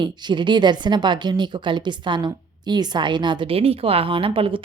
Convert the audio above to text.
షిరిడీ దర్శన భాగ్యం నీకు కల్పిస్తాను. ఈ సాయినాథుడే నీకు ఆహ్వానం పలుకుతాడు.